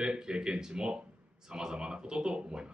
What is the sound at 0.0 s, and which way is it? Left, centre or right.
A man's voice, centre.